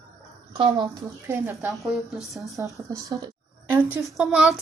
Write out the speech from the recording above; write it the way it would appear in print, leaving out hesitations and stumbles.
Kahvaltılık peynirden koyabilirsiniz arkadaşlar. Evet, yufkamı altı.